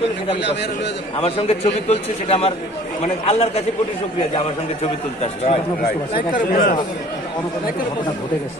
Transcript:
আমার সঙ্গে ছবি তুলছে, সেটা আমার মানে আল্লাহর কাছে কোটি শুকরিয়া যে আমার সঙ্গে ছবি তুলতে আসছে। ঘটনা ঘটে গেছে।